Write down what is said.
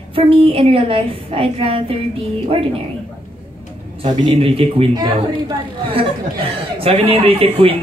For me, in real life, I'd rather be ordinary. Sabi ni Enrique, Queen daw. Sabi ni Enrique, Queen.